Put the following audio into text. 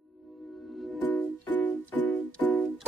(no speech)